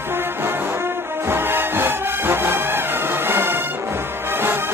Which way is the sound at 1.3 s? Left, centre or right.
Right.